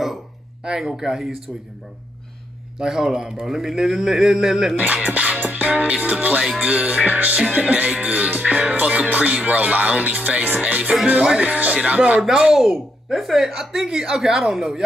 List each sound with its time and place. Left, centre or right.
0.7 s speech: centre
2.8 s speech: centre
4.7 s music: right
12.2 s speech: centre